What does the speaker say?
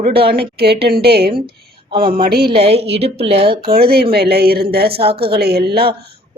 குடுடான்னு கேட்டுண்டே அவன் மடியில், இடுப்பில், கழுதை மேலே இருந்த சாக்குகளை எல்லாம்.